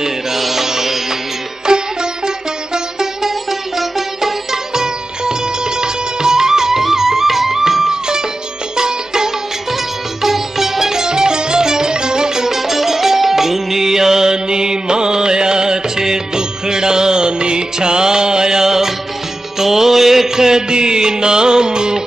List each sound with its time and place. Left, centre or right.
0.0 s music: centre
1.7 s sitar: right
8.7 s music: right
10.2 s music: centre; by 22.0 s right